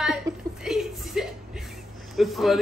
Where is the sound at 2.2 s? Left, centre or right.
Centre.